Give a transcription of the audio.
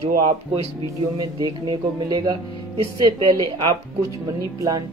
जो आपको इस वीडियो में देखने को मिलेगा। इससे पहले आप कुछ मनी प्लांट।